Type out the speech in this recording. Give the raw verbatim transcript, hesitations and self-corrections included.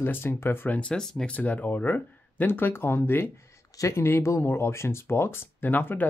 Listing preferences next to that order. Then click on the check enable more options box. Then after that,